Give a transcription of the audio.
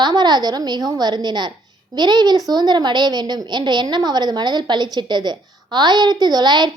காமராஜரும் மிகவும் வருந்தினார். விரைவில் சுதந்திரம் அடைய வேண்டும் என்ற எண்ணம் அவரது மனதில் பளிச்சிட்டது. 1900.